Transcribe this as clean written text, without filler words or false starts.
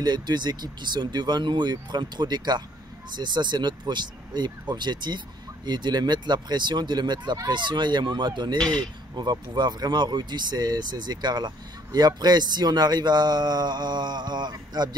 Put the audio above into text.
Les deux équipes qui sont devant nous et prennent trop d'écart. C'est ça, c'est notre objectif. Et de les mettre la pression, de les mettre la pression, et à un moment donné, on va pouvoir vraiment réduire ces écarts-là. Et après, si on arrive à bien